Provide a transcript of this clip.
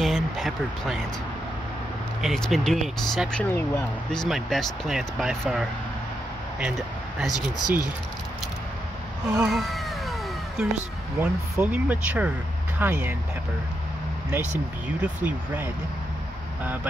Cayenne pepper plant, and it's been doing exceptionally well. This is my best plant by far, and as you can see, oh, there's one fully mature cayenne pepper, nice and beautifully red. But